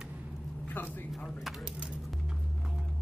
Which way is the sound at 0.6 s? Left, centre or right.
Left.